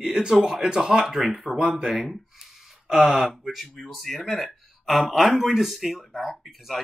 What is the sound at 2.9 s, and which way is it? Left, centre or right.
Speech, centre.